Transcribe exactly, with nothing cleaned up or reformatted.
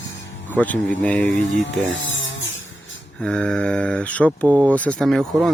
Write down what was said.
Хочемо від неї відійти. Е, Що по системі охорони?